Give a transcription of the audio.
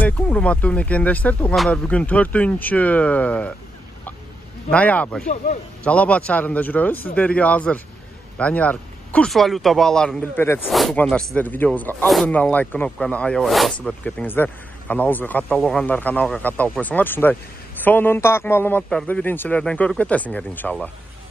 Алейкум, урматтуу мекендештер, туугандар! Бүгүн 4-ноябрь, Жалал Абад шаарында жүрөбүз. Сиздерге азыр Данияр курс валюта бааларын билип берет. Туугандар, сиздер видеобузга алдынан лайк кнопканы аябай басып өтүп кетиңиздер. Каналыбызга катталбагандар каналга катталып койсоңор, ушундай сонун так маалыматтарды биринчилерден көрүп кетесиңер, иншалла.